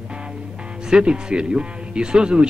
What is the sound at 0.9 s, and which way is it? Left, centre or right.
Speech, right.